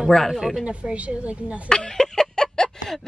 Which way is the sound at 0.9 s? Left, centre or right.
Right.